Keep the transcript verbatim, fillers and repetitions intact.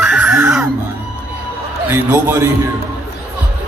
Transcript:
Just me and you, man. Ain't nobody here.